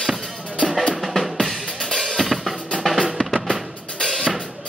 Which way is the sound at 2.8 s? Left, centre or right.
Centre.